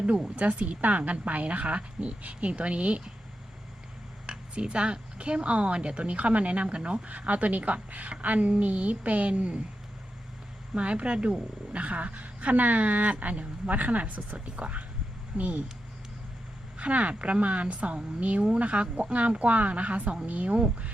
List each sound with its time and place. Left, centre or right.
0.3 s speech: right
4.5 s a woman's voice: right
7.1 s a woman's voice: right
10.8 s a woman's voice: right
14.3 s speech: right
16.7 s speech: right